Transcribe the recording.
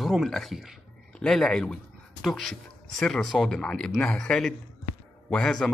ظهورهم الأخير. ليلى علوي تكشف سر صادم عن ابنها خالد، وهذا.